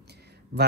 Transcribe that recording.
Và.